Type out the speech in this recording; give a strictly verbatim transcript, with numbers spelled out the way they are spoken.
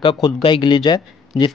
का खुद का ही ग्लिच है जिस।